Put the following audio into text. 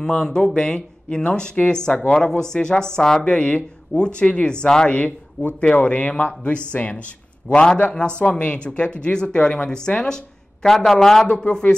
Mandou bem e não esqueça, agora você já sabe aí utilizar aí o teorema dos senos. Guarda na sua mente o que é que diz o teorema dos senos? Cada lado, professor.